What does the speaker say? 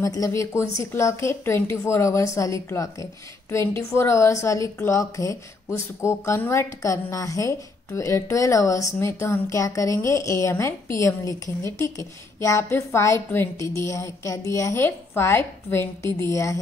मतलब ये कौन सी क्लॉक है? 24 आवर्स वाली क्लॉक है। 24 आवर्स वाली क्लॉक है, उसको कन्वर्ट करना है 12 आवर्स में, तो हम क्या करेंगे? AM and PM लिखेंगे, ठीक है। यहाँ पे 5:20 दिया है, क्या दिया है? 5:20 दिया है।